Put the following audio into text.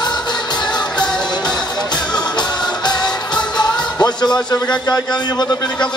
Watch en we gaan kijken aan hier van de binnenkant.